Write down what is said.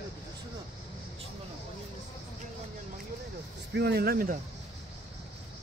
Spring onion la minda.